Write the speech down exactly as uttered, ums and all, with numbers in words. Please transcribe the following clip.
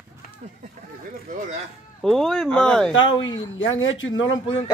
Eso es lo peor, ¿verdad? Uy, Ha mae. gastado y le han hecho y no lo han podido.